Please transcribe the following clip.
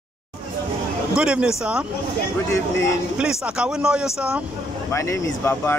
Good evening, sir. Good evening. Please, sir, can we know you, sir? My name is Baba.